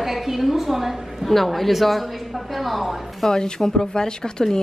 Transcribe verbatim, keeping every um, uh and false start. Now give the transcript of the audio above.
Aqui ele não usou, né? Não, ele usou... Usou mesmo papelão, ó. Ó, a gente comprou várias cartolinas.